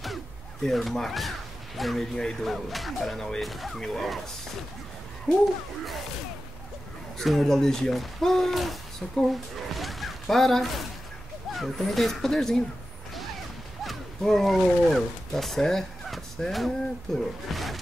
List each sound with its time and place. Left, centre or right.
0.7 s speech: centre
7.2 s speech: centre
9.8 s a sound: centre
11.5 s speech: centre
13.8 s speech: centre